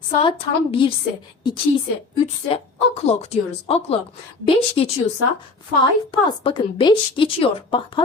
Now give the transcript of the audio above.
Saat tam 1 ise, 2 ise, 3 ise o'clock diyoruz. O'clock. 5 geçiyorsa five past. Bakın 5 geçiyor.